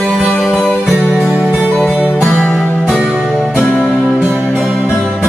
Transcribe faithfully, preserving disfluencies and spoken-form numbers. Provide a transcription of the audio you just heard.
(no speech)